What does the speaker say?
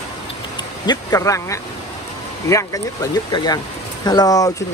Nhức cả răng á, răng cái nhất là nhức cả răng. Hello, xin.